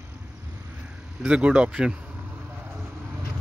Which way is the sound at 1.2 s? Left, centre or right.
Right.